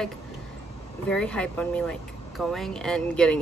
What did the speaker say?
Like very hype on me like going and getting